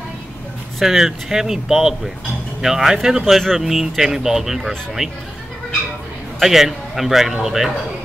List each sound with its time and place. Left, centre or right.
0.7 s speech: centre
6.4 s speech: centre